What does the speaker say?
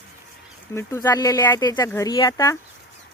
मिठू चाललेले आहे त्याच्या घरी आता.